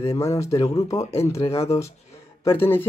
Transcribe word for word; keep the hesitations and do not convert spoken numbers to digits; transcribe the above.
De manos del grupo Entregados, perteneciente.